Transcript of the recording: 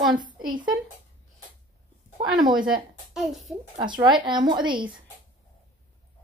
One, Ethan. What animal is it? Elephant. That's right. And what are these?